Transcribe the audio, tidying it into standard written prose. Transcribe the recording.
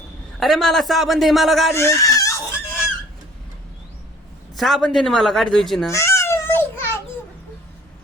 अरे मला साबण दे, मला गाडी साबण दे ना, मला गाडी धुवायची ना.